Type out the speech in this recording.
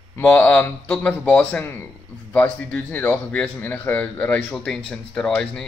Maar tot my verbasing was die dudes nie daar gewees om enige racial tensions te raise nie.